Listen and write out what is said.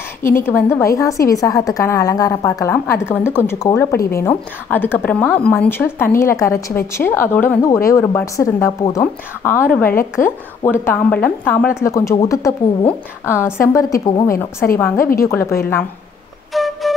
இன்றைக்கி வந்து வைகாசி விசாகத்துக்கான அலங்காரம் பார்க்கலாம். அதுக்கு வந்து கொஞ்சம் கோலப்பொடி வேணும். அதுக்கப்புறமா மஞ்சள் தண்ணியில் கரைச்சி வச்சு அதோடு வந்து ஒரே ஒரு பட்ஸ் இருந்தால் போதும். 6 விளக்கு, ஒரு தாம்பழம், தாம்பழத்தில் கொஞ்சம் உதுத்த பூவும் செம்பருத்தி பூவும் வேணும். சரி வாங்க வீடியோக்குள்ளே போயிடலாம்.